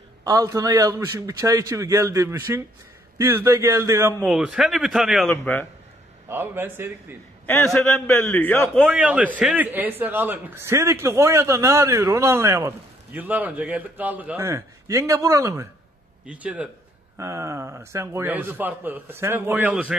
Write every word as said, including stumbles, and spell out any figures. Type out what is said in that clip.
Altına yazmışsın bir çay içi gel demişsin. Biz de geldik emmoğlu. Seni bir tanıyalım be. Abi ben Serikliyim. Enseden belli. Ya Konyalı, Serik, Ense kalın. Serikli Konya'da ne arıyor onu anlayamadım. Yıllar önce geldik kaldık abi. He. Yenge buralı mı? İlçeden. Ha, sen Mevzu Konyalısın. farklı. Sen Konyalısın.